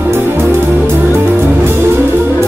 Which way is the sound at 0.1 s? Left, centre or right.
Right.